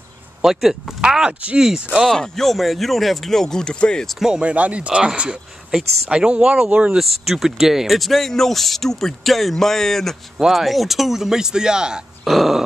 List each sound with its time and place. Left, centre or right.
0.4 s speech: centre
1.0 s speech: centre
1.6 s speech: centre
2.0 s speech: centre
4.2 s speech: centre
7.0 s speech: centre
12.3 s speech: centre